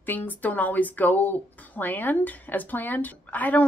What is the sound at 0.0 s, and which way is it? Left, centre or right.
A woman's voice, left.